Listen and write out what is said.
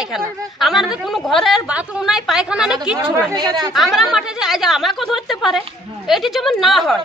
পায়খানা। আমাদের কোনো ঘরের বাথরুম নাই, পায়খানা নেই, কিচ্ছু নাই। আমরা মাঠে যে আজ আমাকেও ধরতে পারে, এটি যেমন না হয়।